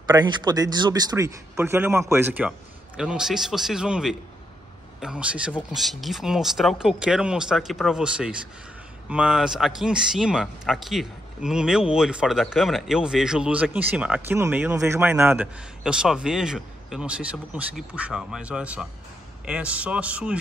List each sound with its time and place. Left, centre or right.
0.0 s speech: centre